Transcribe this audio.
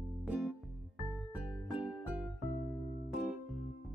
(no speech)